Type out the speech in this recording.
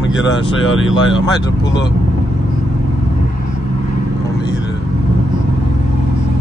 I'm gonna get out and show y'all these lights. I might just pull up. I'm gonna eat it.